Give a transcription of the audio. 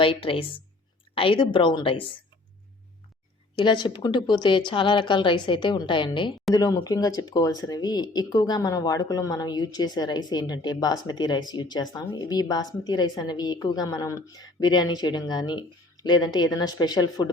White rice, 5 brown rice. ఇలా చెప్పుకుంటూ పోతే చాలా రకాల రైస్ అయితే ఉంటాయండి. ఇందులో ముఖ్యంగా చెప్పుకోవాల్సినవి ఎక్కువగా మనం వాడుకలో మనం యూజ్ చేసే రైస్ ఏంటంటే బాస్మతి రైస్ యూజ్ చేస్తాం. ఇవి బాస్మతి రైస్ అనేవి ఎక్కువగా మనం బిర్యానీ చేయడం కానీ, లేదంటే ఏదైనా స్పెషల్ ఫుడ్.